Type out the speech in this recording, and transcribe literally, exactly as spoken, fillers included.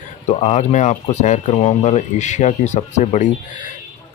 तो आज मैं आपको सैर करवाऊंगा एशिया की सबसे बड़ी।